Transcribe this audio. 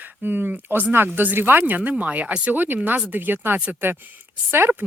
Ознак дозрівання немає. А сьогодні в нас 19 серпня.